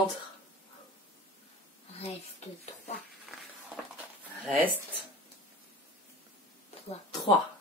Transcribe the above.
Reste 3. Reste 3. 3.